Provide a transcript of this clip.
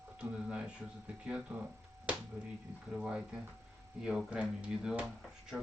Хто не знає, що це таке, то беріть, відкривайте. Є окремі відео, що